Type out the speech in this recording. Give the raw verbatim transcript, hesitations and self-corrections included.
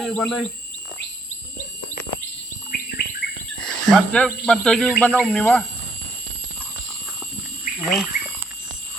อยู่บ้านไหน บ้านเจ้าบ้านเจ้าอยู่บ้านอมนี่วะ ไหน?